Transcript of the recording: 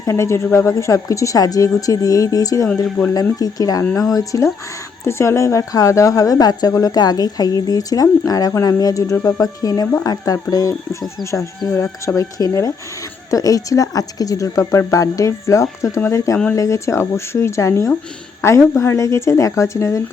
এখানে জুডুর বাবাকে সব কিছু সাজিয়ে গুছিয়ে দিয়েই দিয়েছি, তোমাদের বললামই কী কী রান্না হয়েছিল। তো চলো এবার খাওয়া দাওয়া হবে। বাচ্চাগুলোকে আগেই খাইয়ে দিয়েছিলাম, আর এখন আমি আর জুডুর পাপা খেয়ে নেবো, আর তারপরে শ্বশুর শাশুড়ি ওরা সবাই খেয়ে নেবে। তো এই ছিল আজকে জুডুর পাপার বার্থডে ভ্লগ। তো তোমাদের কেমন লেগেছে অবশ্যই জানিও। I hope ভালো লেগেছে। দেখা হচ্ছে নতুন।